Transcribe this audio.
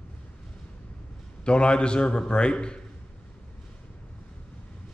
Don't I deserve a break?